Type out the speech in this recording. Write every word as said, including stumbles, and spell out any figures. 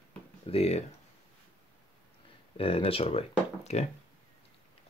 the uh, natural way. Okay.